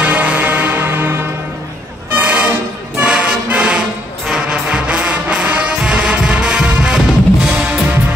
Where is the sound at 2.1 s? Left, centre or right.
Centre.